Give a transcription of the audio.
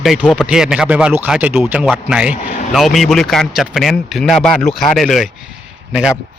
ได้ทั่วประเทศนะครับ ไม่ว่าลูกค้าจะอยู่จังหวัดไหน เรามีบริการจัดไฟแนนซ์ถึงหน้าบ้านลูกค้าได้เลย นะครับ